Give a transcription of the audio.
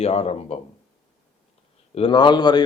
ஆரம்பம். இது நாள் வரை.